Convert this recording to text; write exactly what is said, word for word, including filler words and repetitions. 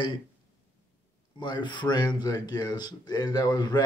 My friends, I guess, and that was.